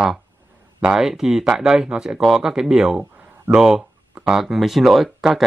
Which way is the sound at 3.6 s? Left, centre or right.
Centre.